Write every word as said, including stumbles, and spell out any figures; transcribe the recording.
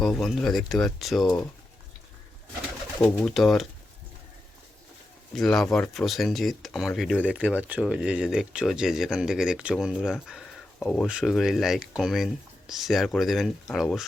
ও বন্ধুরা, দেখতে পাচ্ছ কবুতর লাভার প্রসেনজিৎ আমার ভিডিও দেখতে পাচ্ছ। যে যে দেখছো, যে যেখান থেকে দেখছো বন্ধুরা, অবশ্যই করে like, comment, share করে দেবেন। আর অবশ্যই।